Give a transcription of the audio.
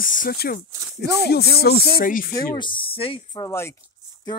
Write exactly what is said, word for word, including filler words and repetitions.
Such a, it feels No, they were so safe. They safe here. were safe for like.